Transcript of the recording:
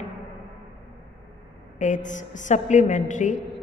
Its supplementary.